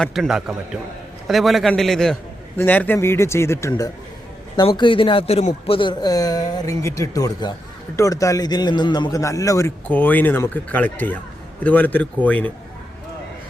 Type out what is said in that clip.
മാറ്റമുണ്ടാക്കാൻ പറ്റും. അതേപോലെ കണ്ടില്ലേ, ഇത് നേരത്തെ ഞാൻ വീഡിയോ ചെയ്തിട്ടുണ്ട്. നമുക്ക് ഇതിനകത്തൊരു 30 റിങ്കിറ്റ് ഇട്ട് കൊടുക്കുക. ഇട്ട് കൊടുത്താൽ ഇതിൽ നിന്നും നമുക്ക് നല്ല ഒരു കോയിന് നമുക്ക് കളക്ട് ചെയ്യാം. ഇതുപോലത്തെ ഒരു കോയിന്.